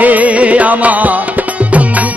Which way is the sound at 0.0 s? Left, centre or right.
Right.